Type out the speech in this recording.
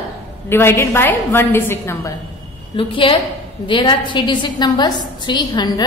Divided by one digit number. Look here, there are three digit numbers, 300.